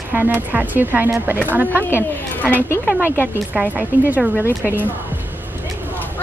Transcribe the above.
Henna tattoo kind of, but it's on a pumpkin. And I think I might get these guys. I think these are really pretty.